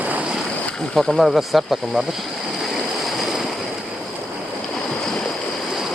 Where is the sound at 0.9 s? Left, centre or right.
Centre.